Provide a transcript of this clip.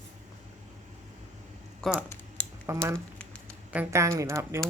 ก็ ประมาณ กลางๆนี่นะครับเดี๋ยว